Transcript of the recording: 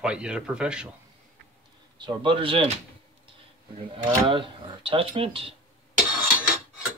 Quite yet a professional. So our butter's in. We're going to add our attachment.